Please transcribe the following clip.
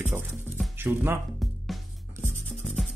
Чудно.